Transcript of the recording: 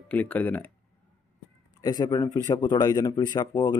Click कर देना है। ऐसे फ्रेंड फिर से आपको थोड़ा आगे जाना, फिर से आपको अगले।